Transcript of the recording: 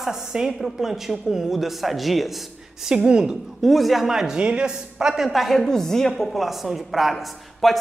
Sempre o plantio com mudas sadias. Segundo, use armadilhas para tentar reduzir a população de pragas. Pode